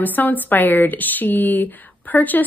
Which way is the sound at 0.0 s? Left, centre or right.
Left.